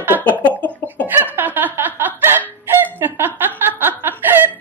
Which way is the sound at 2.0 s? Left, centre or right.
Right.